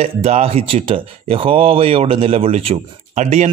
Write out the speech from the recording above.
ദാഹിച്ചിട്ട് യഹോവയോട് നിലവിളിച്ചു. അടിയൻ.